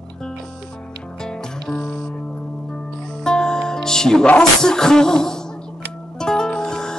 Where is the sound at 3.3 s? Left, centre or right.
Centre.